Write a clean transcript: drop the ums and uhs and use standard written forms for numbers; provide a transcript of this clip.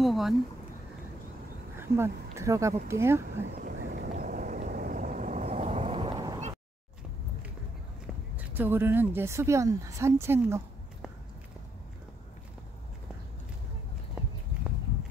공원 한번 들어가 볼게요. 저쪽으로는 이제 수변 산책로.